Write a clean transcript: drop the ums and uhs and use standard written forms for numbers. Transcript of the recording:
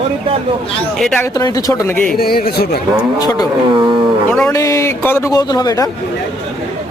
এটা আগে তুলনায় একটু ছোট নাকি? এটা ছোট। ছোট। মোটামুটি কতটুকু ওজন হবে এটা?